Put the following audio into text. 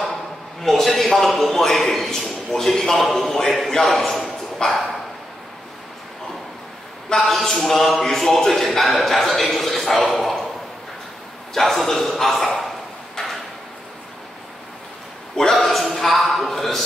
某些地方的薄膜 A 给移除，某些地方的薄膜 A 不要移除，怎么办？那移除呢？比如说最简单的，假设 A 就是 SiO2 好了，假设这就是 oxide，我要移除它，我可能。